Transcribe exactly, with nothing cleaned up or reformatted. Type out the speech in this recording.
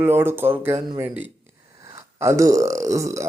Load കുറയ്ക്കാൻ വേണ്ടി. അത്.